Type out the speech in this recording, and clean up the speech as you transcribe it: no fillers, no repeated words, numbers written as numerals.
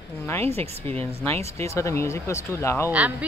Nice experience, nice place, but the music was too loud.